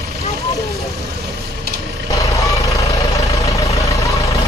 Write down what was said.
(no speech)